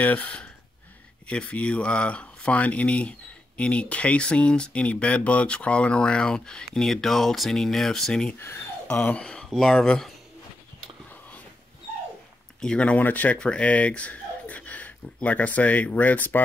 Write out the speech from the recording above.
If you find any casings, any bed bugs crawling around, any adults, any nymphs, any larvae, you're going to want to check for eggs. Like I say, red spot.